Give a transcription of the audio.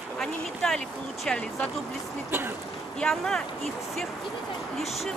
Они медали получали за доблестный труд. И она их всех лишила.